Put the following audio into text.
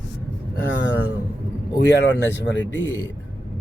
Uyyalawada Narasimha Reddy.